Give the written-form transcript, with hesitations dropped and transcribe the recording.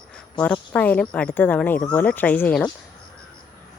ഉറപ്പായാലും അടുത്ത തവണ ഇതുപോലെ ട്രൈ ചെയ്യണം.